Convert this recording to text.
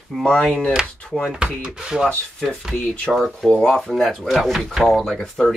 Minus 20 plus 50 charcoal. Often that will be called like a 30.